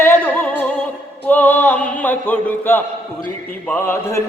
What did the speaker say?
ఓ అమ్మ కొడుక పురిటి బాధలు.